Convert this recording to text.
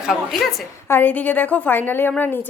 খাবো, ঠিক আছে? আর এদিকে দেখো ফাইনালি আমরা নিচে।